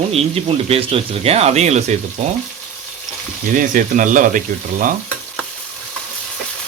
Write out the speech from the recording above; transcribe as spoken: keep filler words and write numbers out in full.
இஞ்சி பூண்டு பேஸ்ட் வச்சுருக்கேன், அதையும் இதில் சேர்த்துப்போம். இதையும் சேர்த்து நல்லா வதக்கி விட்டுறலாம்.